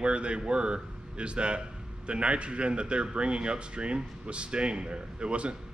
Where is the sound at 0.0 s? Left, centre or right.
Right.